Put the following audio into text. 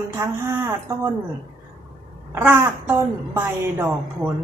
ทั้ง5ต้น รากต้นใบดอกผล